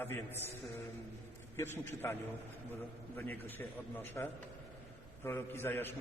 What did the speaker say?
A więc w pierwszym czytaniu, bo do niego się odnoszę, prorok Izajasz.